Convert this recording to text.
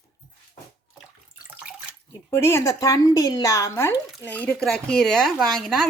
இப்படி அந்த தண்டு இல்லாமல் இருக்கிற கீரை வாங்கினா.